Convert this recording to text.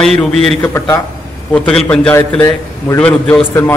രൂപീകരിക്കപ്പെട്ട പോത്തുകൽ പഞ്ചായത്തിലെ മുഴുവൻ ഉദ്യോഗസ്ഥന്മാരും.